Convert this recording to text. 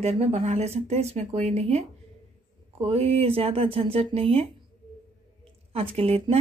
देर में बना ले सकते हैं, इसमें कोई नहीं है, कोई ज़्यादा झंझट नहीं है। आज के लिए इतना।